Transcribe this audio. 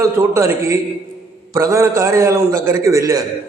చూడటానికి ప్రధాన కార్యాలయం దగ్గరికి వెళ్ళారు.